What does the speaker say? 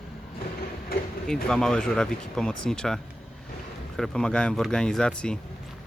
I dwa małe żurawiki pomocnicze, które pomagają w organizacji.